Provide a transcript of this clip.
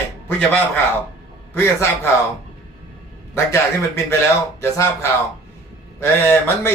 เพิ่งจะทราบข่าวเพิ่งจะทราบข่าว หลังจากที่มันบินไปแล้ว จะทราบข่าว มันไม่